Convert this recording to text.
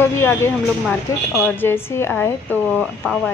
अभी आ गए हम लोग मार्केट और जैसे ही आए तो पाव।